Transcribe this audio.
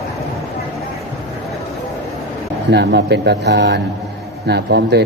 นะ มาเป็นประธานนะ พร้อมด้วย